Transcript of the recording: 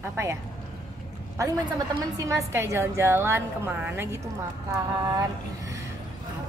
Apa ya? Paling main sama temen sih, Mas, kayak jalan-jalan kemana gitu, makan.